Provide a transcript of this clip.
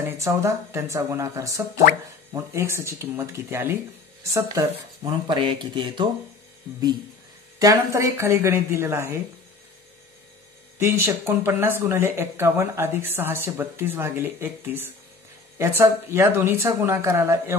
आणि 14 त्यांचा गुणाकार 70, म्हणून एक्स ची किंमत किती आली? 70. म्हणून पर्याय किती येतो? बी. त्यानंतर एक खाली गणित दिलेलं आहे, 349 गुणिले 51 अधिक 632 भागिले 31, या दोन्हीचा गुणाकार आला.